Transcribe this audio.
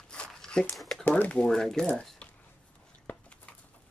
Thick cardboard, I guess.